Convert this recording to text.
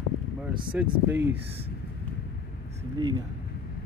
Mercedes-Benz. Se liga.